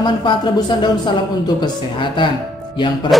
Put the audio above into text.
Manfaat rebusan daun salam untuk kesehatan. Yang pertama,